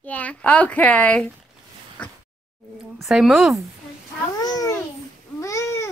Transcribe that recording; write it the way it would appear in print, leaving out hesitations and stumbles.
Yeah. Okay. Say move. Move. Move.